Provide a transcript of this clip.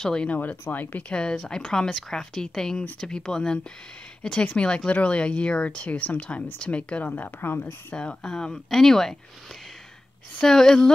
Know what it's like because I promise crafty things to people and then it takes me like literally a year or two sometimes to make good on that promise. So anyway, so it